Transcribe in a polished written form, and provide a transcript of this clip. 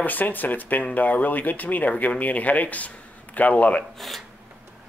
Ever since, and it's been really good to me, never given me any headaches. Gotta love it.